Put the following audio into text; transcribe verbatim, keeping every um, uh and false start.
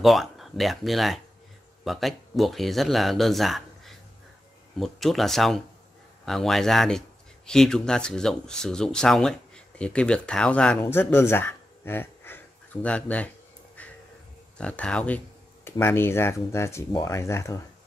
Gọn, đẹp như này. Và cách buộc thì rất là đơn giản, một chút là xong. Và ngoài ra thì khi chúng ta sử dụng sử dụng xong ấy thì cái việc tháo ra nó cũng rất đơn giản. Đấy. Chúng ta đây, ta tháo cái mani ra, chúng ta chỉ bỏ này ra thôi.